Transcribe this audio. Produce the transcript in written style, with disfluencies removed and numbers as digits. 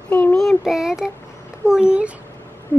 Lay me in bed, please.